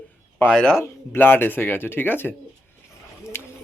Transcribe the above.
পায়রার ব্লাড এসে গেছে, ঠিক আছে।